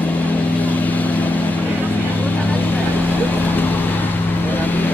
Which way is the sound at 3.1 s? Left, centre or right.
Left.